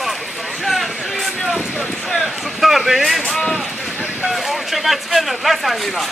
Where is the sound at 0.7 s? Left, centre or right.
Centre.